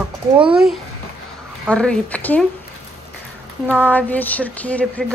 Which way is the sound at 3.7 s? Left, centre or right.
Centre.